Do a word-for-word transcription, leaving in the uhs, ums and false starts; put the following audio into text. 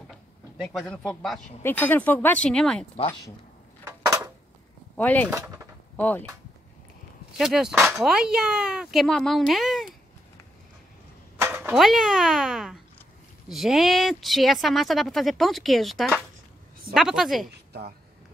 Tem que fazer no fogo baixinho. Tem que fazer no fogo baixinho, né, mãe? Baixinho. Olha aí. Olha. Deixa eu ver. Olha! Queimou a mão, né? Olha! Gente, essa massa dá pra fazer pão de queijo, tá? Só dá pra fazer? Tá.